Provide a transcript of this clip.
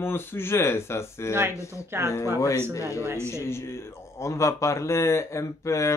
Mon sujet, ça c'est. Ouais, de ton cas, toi, personnel, ouais, on va parler un peu.